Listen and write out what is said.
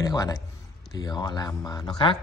Các bạn này thì họ làm nó khác.